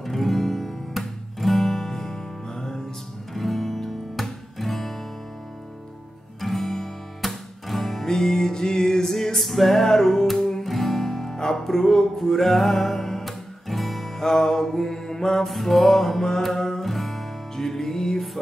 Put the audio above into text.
Amor em mais muito. Me desespero a procurar alguma forma de lhe